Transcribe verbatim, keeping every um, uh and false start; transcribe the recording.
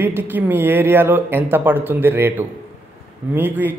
వీటికి మీ ఏరియాలో ఎంత పడుతుంది రేటు? మీకు.